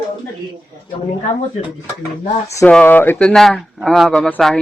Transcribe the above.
Lagi, yung kamot yung eskwela. So, ito na. Pamasahe.